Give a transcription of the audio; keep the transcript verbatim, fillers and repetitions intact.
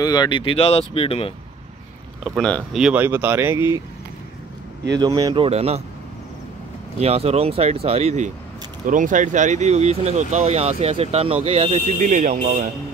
गाड़ी थी ज़्यादा स्पीड में अपना। ये भाई बता रहे हैं कि ये जो मेन रोड है ना, यहाँ से रॉन्ग साइड से आ रही थी, तो रॉन्ग साइड से आ रही थी क्योंकि इसने सोचा होगा यहाँ से ऐसे टर्न हो गया, ऐसे सीधी ले जाऊंगा मैं।